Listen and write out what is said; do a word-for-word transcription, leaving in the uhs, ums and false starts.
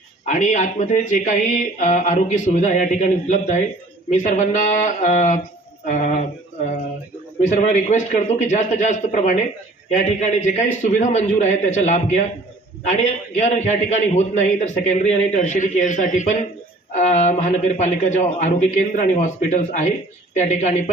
आणि आतमध्ये जे काही अ, आरोग्य सुविधा या ठिकाणी उपलब्ध आहे, मी सर्वांना अ, अ, अ, मी सर्वांना रिक्वेस्ट करतो की जास्त जास्त प्रमाणे या ठिकाणी जे काही सुविधा मंजूर आहे त्याचा लाभ घ्या. आणि जर ह्या ठिकाणी होत नाही तर सेकंडरी आणि टर्शरी केअरसाठी पण अ, महानगरपालिकाच्या आरोग्य केंद्र आणि हॉस्पिटल्स आहे त्या ठिकाणी पण.